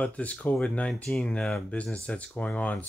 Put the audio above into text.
About this COVID-19 business that's going on.